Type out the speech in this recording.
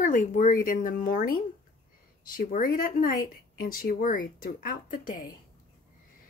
Worried in the morning, she worried at night, and she worried throughout the day.